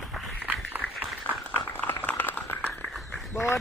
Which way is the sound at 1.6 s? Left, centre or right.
Left.